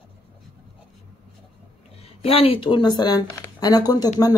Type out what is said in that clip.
يعني تقول مثلا أنا كنت أتمنى.